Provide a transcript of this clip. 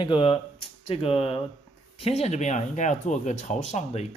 这个天线这边啊，应该要做个朝上的一